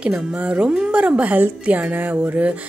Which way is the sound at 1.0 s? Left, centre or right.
Right.